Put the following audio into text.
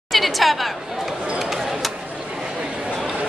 Did it, Turbo.